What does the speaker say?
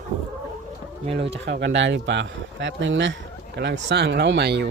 ไม่รู้จะเข้ากันได้หรือเปล่า แป๊บนึงนะกำลังสร้างเล้าใหม่อยู่